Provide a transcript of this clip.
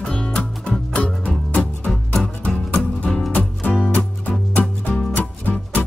(no speech)